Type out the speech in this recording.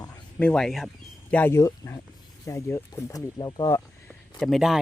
ไม่ไหวครับหญ้าเยอะนะครับหญ้าเยอะผลผลิตเราก็ จะไม่ได้